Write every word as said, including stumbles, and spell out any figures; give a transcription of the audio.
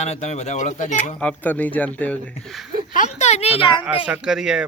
તમે બધા ઓળખતા જ હશો. આપ તો નહીં જાનતે હોગે. हम तो नहीं અને આ સકરિયા.